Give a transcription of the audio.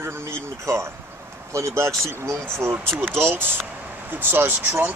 You're going to need in the car. Plenty of backseat room for two adults, good sized trunk.